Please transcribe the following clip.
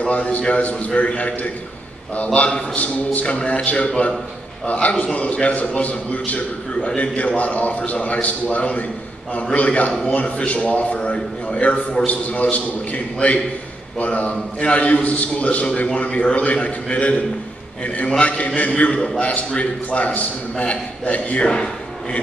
A lot of these guys was very hectic. A lot of different schools coming at you, but I was one of those guys that wasn't a blue chip recruit. I didn't get a lot of offers out of high school. I only really got one official offer. Air Force was another school that came late, but NIU was the school that showed they wanted me early, and I committed. And when I came in, we were the last rated class in the MAC that year. And